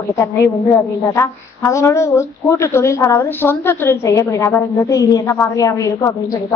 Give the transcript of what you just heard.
தன்மை உண்டு அப்படின்றதான். அதனோடு ஒரு கூட்டு தொழில், அதாவது சொந்த தொழில் செய்யக்கூடிய நபர்களுக்கு இது என்ன மாதிரியாக இருக்கும் அப்படின்னு சொல்லி.